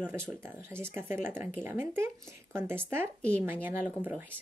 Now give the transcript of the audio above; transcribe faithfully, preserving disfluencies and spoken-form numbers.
Los resultados. Así es que hacerla tranquilamente, contestar y mañana lo comprobáis.